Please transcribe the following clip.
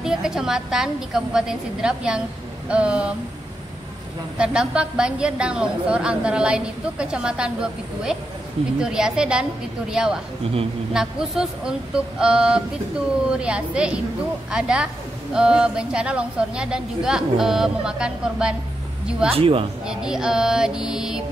Tiga kecamatan di Kabupaten Sidrap yang terdampak banjir dan longsor antara lain itu Kecamatan Dua Pitue, Pituriase, dan Pituriawa. Nah, khusus untuk Pituriase itu ada bencana longsornya dan juga memakan korban jiwa. Jadi di